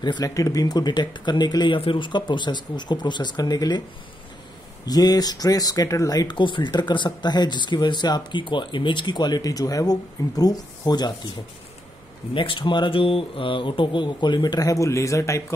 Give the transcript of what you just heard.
Reflected beam को detect करने के लिए या फिर उसको प्रोसेस करने के लिए। ये stress scattered light को फिल्टर कर सकता है, जिसकी वजह से आपकी इमेज की क्वालिटी जो है वो इम्प्रूव हो जाती है। नेक्स्ट हमारा जो ऑटो कोलिमेटर है वो लेजर टाइप का।